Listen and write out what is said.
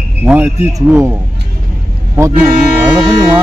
उहाँ यति ठुलो पदमा हुनु भएर पनि उहाँ।